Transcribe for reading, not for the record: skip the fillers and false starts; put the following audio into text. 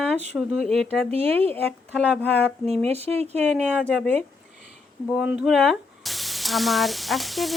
শুধু এটা দিয়েই এক থালা ভাত নিমেষেই খেয়ে নেওয়া যাবে। বন্ধুরা, আমার আজকের